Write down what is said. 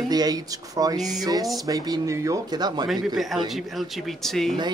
The AIDS crisis, maybe in New York. Yeah, that might be a good thing. Maybe a bit LGBT.